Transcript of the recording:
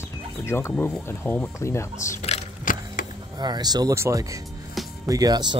for junk removal and home cleanouts. All right, so it looks like we got